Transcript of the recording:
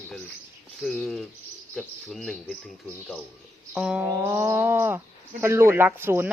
ก็ซื้อจาก01ไปถึง09 อ๋อเพิ่นรูดหลักศูนย์